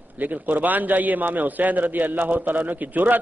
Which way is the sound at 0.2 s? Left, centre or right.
Right.